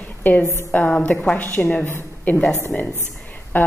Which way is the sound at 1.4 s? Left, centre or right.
Left.